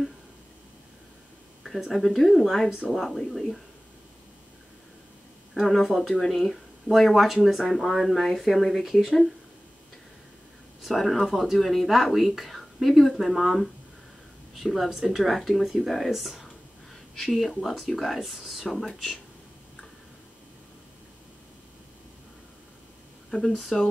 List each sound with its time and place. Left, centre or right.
1.9 s speech: centre
5.5 s speech: centre
10.8 s speech: centre
23.3 s speech: left
23.7 s speech: centre